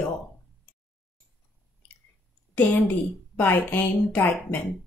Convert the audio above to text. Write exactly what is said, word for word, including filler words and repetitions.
Dandy by Aim Dikeman.